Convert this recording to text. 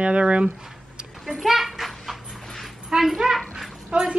The other room. There's a cat. Find the cat. Oh, is he?